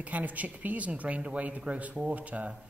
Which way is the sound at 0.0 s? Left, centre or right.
Right.